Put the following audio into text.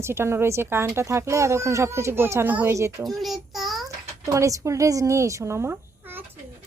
ছিটানো রয়েছে। কারেন্টটা থাকলে এতক্ষণ সব কিছু গোছানো হয়ে যেত। তোমার স্কুল ড্রেস নিয়েই শোনো মা।